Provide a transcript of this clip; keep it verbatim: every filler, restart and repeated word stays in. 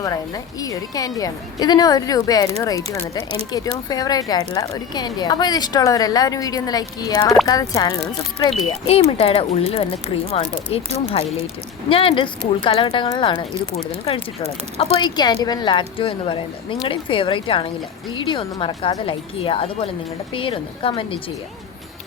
പറയുന്ന ഈ ഒരു ക്യാൻഡിയാണ്. ഇതിന് ഒരു രൂപയായിരുന്നു റേറ്റ് വന്നിട്ട്. എനിക്ക് ഏറ്റവും ഫേവറേറ്റ് ആയിട്ടുള്ള ഒരു ക്യാൻഡിയാണ്. അപ്പോൾ ഇത് ഇഷ്ടമുള്ളവരെല്ലാവരും വീഡിയോ ഒന്ന് ലൈക്ക് ചെയ്യുക, മറക്കാതെ ചാനൽ ഒന്ന് സബ്സ്ക്രൈബ് ചെയ്യുക. ഈ മിഠായിയുടെ ഉള്ളിൽ വരുന്ന ക്രീമാണ് ഏറ്റവും ഹൈലൈറ്റ്. ഞാൻ എന്റെ സ്കൂൾ കാലഘട്ടങ്ങളിലാണ് ഇത് കൂടുതലും കഴിച്ചിട്ടുള്ളത്. അപ്പോൾ ഈ ക്യാൻഡിമാൻ ലാക്ടോ എന്ന് പറയുന്നത് നിങ്ങളുടെയും ഫേവറേറ്റ് ആണെങ്കിൽ വീഡിയോ ഒന്ന് മറക്കാതെ ലൈക്ക് ചെയ്യുക. അതുപോലെ നിങ്ങളുടെ പേരൊന്ന് കമൻറ്റ് ചെയ്യുക.